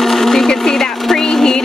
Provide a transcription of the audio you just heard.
So you can see that preheating.